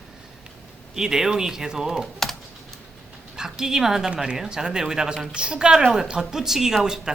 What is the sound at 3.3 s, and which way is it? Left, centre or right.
A woman's voice, centre.